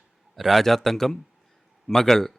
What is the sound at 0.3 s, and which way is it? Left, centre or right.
A man's voice, centre.